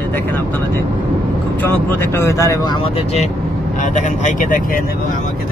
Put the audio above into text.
দেখেন আপনারা যে খুব চমকপ্রদ একটা ওয়েদার, এবং আমাদের যে দেখেন ভাইকে দেখেন এবং আমাকে।